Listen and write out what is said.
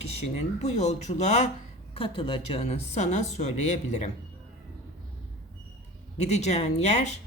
Kişinin bu yolculuğa katılacağını sana söyleyebilirim. Gideceğin yer.